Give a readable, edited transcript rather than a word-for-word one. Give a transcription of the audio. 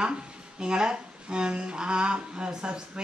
നിങ്ങൾ ആ സബ്സ്ക്രൈബ്.